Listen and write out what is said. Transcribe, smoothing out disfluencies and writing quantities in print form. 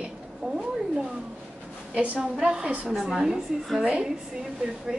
Hola. Eso es un brazo, es una mano. Sí, ¿Lo veis? Sí, perfecto.